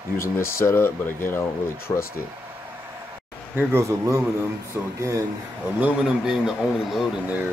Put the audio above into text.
using this setup, but again, I don't really trust it. Here goes aluminum. So again, aluminum being the only load in there.